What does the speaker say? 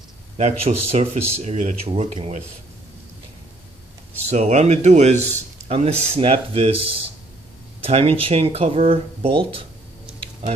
The actual surface area that you're working with. So what I'm going to do is I'm going to snap this timing chain cover bolt.